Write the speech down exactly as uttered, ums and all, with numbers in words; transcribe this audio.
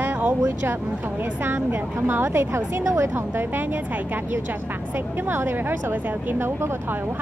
我會着唔同嘅衫嘅，同埋我哋頭先都會同隊 band 一齊夾要着白色，因為我哋 rehearsal 嘅時候見到嗰個台好黑。